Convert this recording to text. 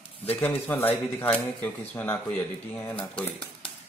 देखिए हम इसमें लाइव ही दिखाएंगे क्योंकि इसमें ना कोई एडिटिंग है ना कोई।